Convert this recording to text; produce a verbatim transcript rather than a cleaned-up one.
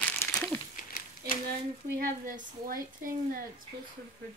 And then we have this light thing that's supposed to